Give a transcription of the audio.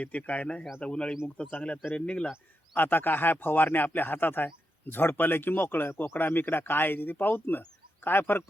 ते काय नाही. आता उन्हाळी मूग तर चांगल्या तऱ्हेने निघला. आता काय आहे, फवारणी आपल्या हातात आहे. झडपलं की मोकळं, कोकडा मिकडा काय आहे ते पाहूत ना, काय फरक.